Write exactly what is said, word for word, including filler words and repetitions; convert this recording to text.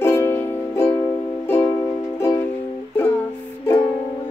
Puff no.